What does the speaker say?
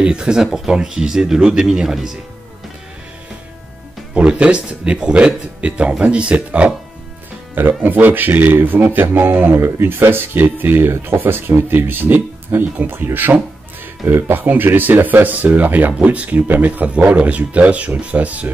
Il est très important d'utiliser de l'eau déminéralisée. Pour le test, l'éprouvette est en 27A. Alors on voit que j'ai volontairement une face qui a été, trois faces qui ont été usinées, y compris le champ. Par contre, j'ai laissé la face arrière brute, ce qui nous permettra de voir le résultat sur une face